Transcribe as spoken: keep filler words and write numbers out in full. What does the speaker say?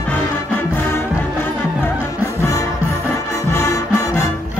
(no speech)